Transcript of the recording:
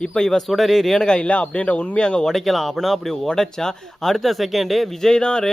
இப்போ இவ சுடரி ரேணுகா இல்லை அப்படின்ற உண்மையை அங்கே உடைக்கலாம் அப்படின்னா அப்படி உடைச்சா அடுத்த செகண்டு விஜய் தான்.